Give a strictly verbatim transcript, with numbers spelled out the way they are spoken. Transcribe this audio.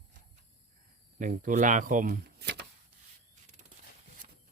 หนึ่งตุลาคม